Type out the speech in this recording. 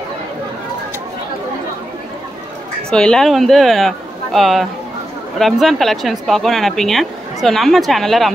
So எல்லோரும் வந்து Ramzan collections பார்க்கணும்னு நினைப்பீங்க. ஸோ நம்ம சேனலில்.